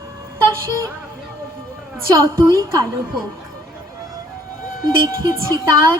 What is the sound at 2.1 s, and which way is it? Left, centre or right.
Speech, right.